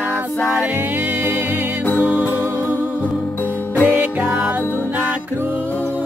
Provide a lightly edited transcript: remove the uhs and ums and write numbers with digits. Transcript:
Nazareno, pregado na cruz.